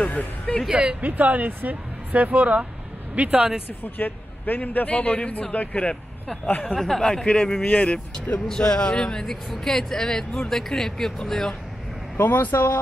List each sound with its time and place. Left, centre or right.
0.0 s a man's voice: left
0.7 s speech: right
3.8 s a man's voice: left
6.7 s a man's voice: centre
12.2 s speech: left